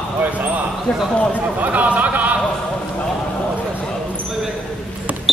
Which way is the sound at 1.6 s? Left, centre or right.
Right.